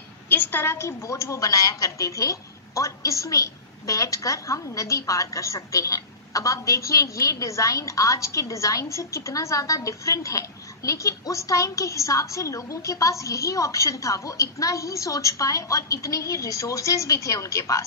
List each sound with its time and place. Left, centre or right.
0.3 s a woman's voice: left